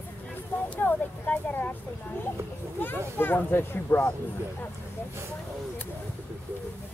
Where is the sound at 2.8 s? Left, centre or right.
Left.